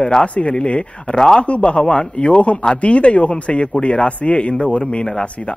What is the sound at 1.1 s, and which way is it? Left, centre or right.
Speech, centre.